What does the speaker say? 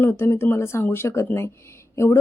होतं, मी तुम्हाला सांगू शकत नाही एवढं.